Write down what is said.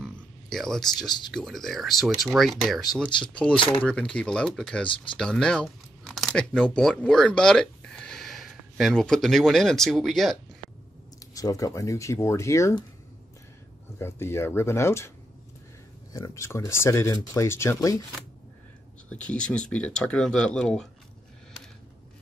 Yeah, let's just go into there. So it's right there. So let's just pull this old ribbon cable out because it's done now. Ain't no point in worrying about it. And we'll put the new one in and see what we get. So I've got my new keyboard here. I've got the ribbon out, and I'm just going to set it in place gently. So the key seems to be to tuck it into that little